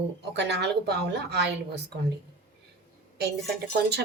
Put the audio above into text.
ఒక 4 పావుల ఆయిల్ పోసుకోండి. ఎందుకంటే కొంచెం.